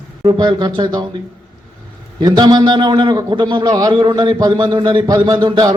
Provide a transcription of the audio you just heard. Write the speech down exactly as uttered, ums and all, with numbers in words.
రూపాయలు ఖర్చు అవుతా ఉంది. ఎంతమంది అయినా ఉండని, ఒక కుటుంబంలో ఆరుగురు ఉండని, పది మంది ఉండని, పది మంది ఉంటే.